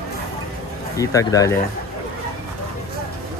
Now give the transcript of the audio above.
И так далее.